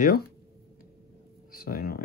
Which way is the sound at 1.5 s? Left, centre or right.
Left.